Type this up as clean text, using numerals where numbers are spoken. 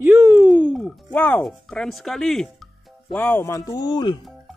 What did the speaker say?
Wow, keren sekali. Wow, mantul.